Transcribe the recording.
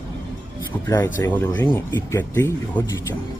Скупляється його дружині і п'яти його дітям.